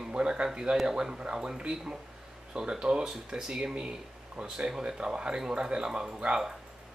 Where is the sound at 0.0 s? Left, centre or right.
Right.